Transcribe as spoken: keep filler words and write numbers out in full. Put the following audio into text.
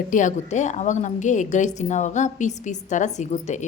ಗಟ್ಟಿ ಆಗುತ್ತೆ. ಆವಾಗ ನಮಗೆ ಎಗ್ ರೈಸ್ ತಿನ್ನೋವಾಗ ಪೀಸ್ ಪೀಸ್ ಥರ ಸಿಗುತ್ತೆ.